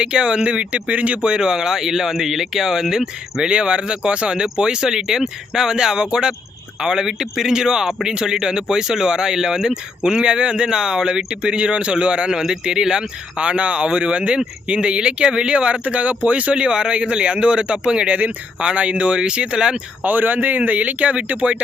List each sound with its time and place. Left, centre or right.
0.0 s speech: right
4.4 s speech: centre
12.3 s speech: centre
20.1 s speech: right
20.6 s speech: right